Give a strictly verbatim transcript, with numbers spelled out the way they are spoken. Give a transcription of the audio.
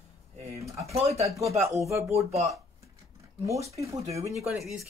Um, I probably did go a bit overboard, but most people do when you go into these.